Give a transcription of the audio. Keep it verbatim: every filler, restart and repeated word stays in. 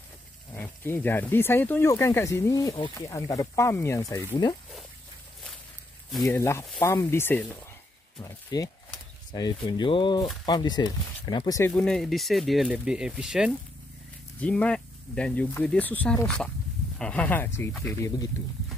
Okey, jadi saya tunjukkan kat sini, okey, antara pam yang saya guna ialah pam diesel. Okey, saya tunjuk pam diesel. Kenapa saya guna diesel? Dia lebih efisien, jimat dan juga dia susah rosak. Ha, cerita dia begitu.